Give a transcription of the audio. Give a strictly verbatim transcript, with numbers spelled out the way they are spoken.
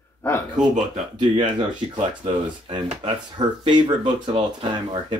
I don't know. Cool book though. Do you guys know she collects those? And that's her favorite books of all time are hip.